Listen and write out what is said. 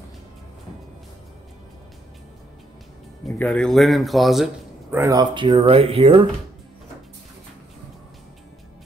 You've got a linen closet right off to your right here.